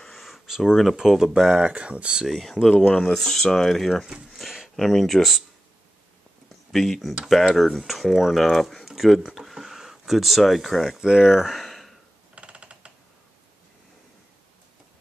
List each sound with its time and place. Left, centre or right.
0.0 s speech: centre
1.7 s speech: right
2.2 s speech: centre
4.0 s speech: centre
4.7 s speech: centre
6.5 s speech: centre
11.3 s speech: centre
12.4 s a sound: right